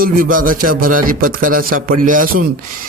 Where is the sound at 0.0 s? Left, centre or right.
Right.